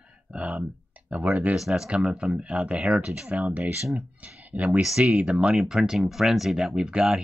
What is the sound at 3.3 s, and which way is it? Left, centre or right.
Speech, right.